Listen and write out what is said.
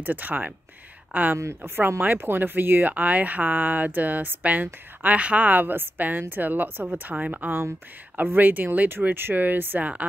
Time. From my point of view, I have spent lots of time on reading literatures.